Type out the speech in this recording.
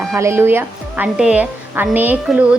హల్లెలూయా. అంటే అనేకులు